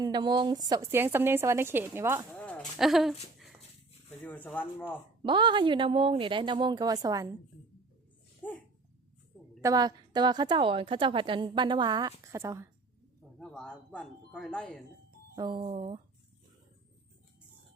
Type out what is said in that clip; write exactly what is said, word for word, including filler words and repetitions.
นโมงสเสียงสำเนียงสวรรณเขตนี่บ่ เออไปอยู่สวรรค์บ่ บ่เขาอยู่นาโมงนี่ได้นาโมงก็ว่าสวรรค์แต่ว่าแต่ว่าเขาเจ้าเขาเจ้าผัดอันบ้านนวะเขาเจ้า เออถ้าว่าบ้านค่อยไล่นะ โอ้